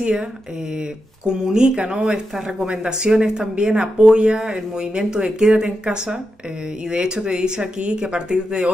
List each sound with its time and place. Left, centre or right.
1.2 s speech: centre